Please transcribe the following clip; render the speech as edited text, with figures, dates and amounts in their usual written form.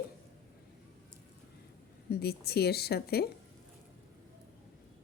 দিচ্ছি এর সাথে।